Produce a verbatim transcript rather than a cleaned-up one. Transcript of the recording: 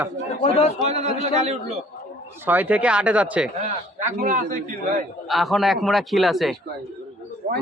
ছয় থেকে আটে যাচ্ছে, এখন এক মোড়া খিল আছে।